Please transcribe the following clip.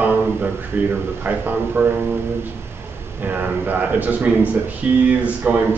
The creator of the Python programming language. And it just means that he's going